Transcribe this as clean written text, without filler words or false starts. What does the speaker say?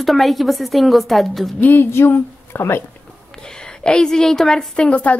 Tomara que vocês tenham gostado do vídeo. Calma aí. É isso, gente. Tomara que vocês tenham gostado.